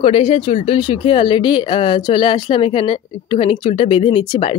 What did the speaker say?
করে এসে চুল টুল শুকিয়ে অলরেডি চলে আসলাম এখানে, একটুখানি চুলটা বেঁধে নিচ্ছি। বাড়ি।